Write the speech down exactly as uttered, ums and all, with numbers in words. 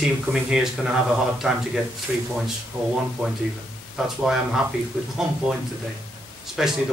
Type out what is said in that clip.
Team coming here is going to have a hard time to get three points or one point even. That's why I'm happy with one point today, especially the.